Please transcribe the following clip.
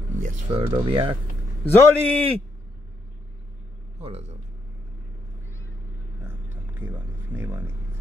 Így ezt földobják. Zoli! Hol az Zoli? Nem tudom, ki van itt, mi van itt.